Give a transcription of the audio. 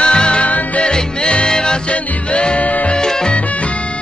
Nde reiméva chendive.